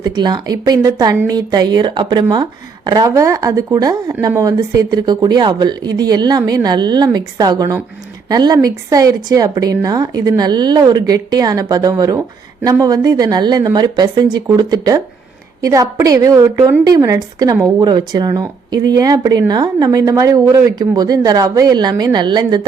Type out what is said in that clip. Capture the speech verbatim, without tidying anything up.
சேர்த்துக்கலாம். இப்போ இந்த தண்ணி, தயிர், அப்புறமா ரவை, அது கூட நம்ம வந்து சேர்த்துருக்கக்கூடிய அவல், இது எல்லாமே நல்லா மிக்ஸ் ஆகணும். நல்லா மிக்ஸ் ஆயிருச்சு அப்படின்னா இது நல்ல ஒரு கெட்டியான பதம் வரும். நம்ம வந்து இதை நல்லா இந்த மாதிரி பிசைஞ்சு கொடுத்துட்டு இது அப்படியே ஒரு டுவெண்ட்டி மினிட்ஸ்க்கு நம்ம ஊற வச்சிடணும். இது ஏன் அப்படின்னா நம்ம இந்த மாதிரி ஊற வைக்கும்போது இந்த ரவை எல்லாமே நல்லா இந்த